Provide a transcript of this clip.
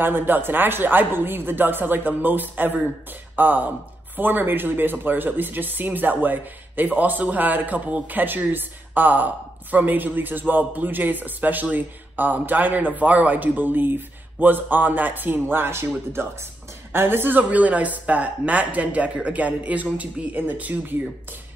Island Ducks. And actually, I believe the Ducks have like the most ever former Major League Baseball players, or at least it just seems that way. They've also had a couple catchers from Major Leagues as well, Blue Jays especially. Dioner Navarro, I do believe, was on that team last year with the Ducks. And this is a really nice bat, Matt den Dekker. Again, it is going to be in the tube here.